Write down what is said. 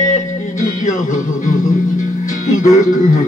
よ。僕。